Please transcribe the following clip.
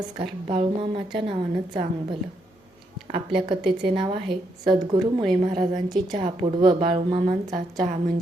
नमस्कार. बाळूमामाच्या नावानं चांगभलं. आपल्या कथेचे नाव आहे सद्गुरू मुळे महाराजांची चहापूड व बाळूमामांचा चहा म्हणजे.